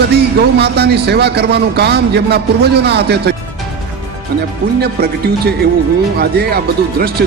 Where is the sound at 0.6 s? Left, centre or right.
Right.